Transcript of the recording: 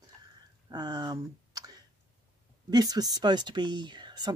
This was supposed to be